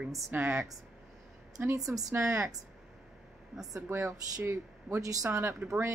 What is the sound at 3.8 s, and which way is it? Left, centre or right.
Speech, right.